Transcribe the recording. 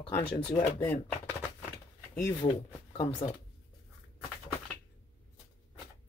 Conscience you have been. Evil comes up.